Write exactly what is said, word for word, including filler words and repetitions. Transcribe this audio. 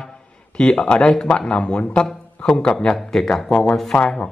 Thì ở đây các bạn nào muốn tắt không cập nhật kể cả qua Wi-Fi hoặc.